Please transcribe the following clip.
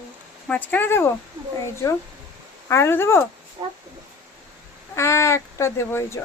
মাঝখানে দেবো, এই যে আলু দেবো, একটা দেবো, এই যে।